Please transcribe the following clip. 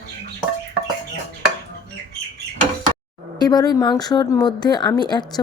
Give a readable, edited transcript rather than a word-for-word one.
এবার ওই মাংসর মধ্যে আমি 1 চামচ।